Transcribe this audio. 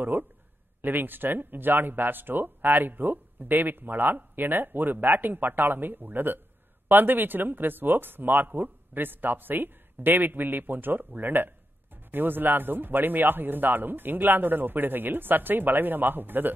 Root, Livingstone, Jonny Bairstow, Harry Brook, David Malan என ஒரு batting பட்டாளமே உள்ளது. பந்துவீச்சிலும் Chris Woakes, Mark Wood, Reece Topley, David Willey போன்றோர் உள்ளனர். நியூசிலாந்தும் வலிமையாக இருந்தாலும் இங்கிலாந்துடன் ஒப்பிடுகையில் சற்றே பலவீனமாக உள்ளது.